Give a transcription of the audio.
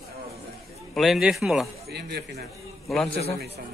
Bular MDFmi bular? MDF yine. Bular necha so'm?